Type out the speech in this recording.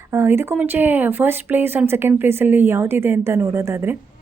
ಇದಕ್ಕೂ ಮುಂಚೆ first place and second ಪ್ಲೇಸಲ್ಲಿ ಯಾವುದಿದೆ ಅಂತ ನೋಡೋದಾದರೆ.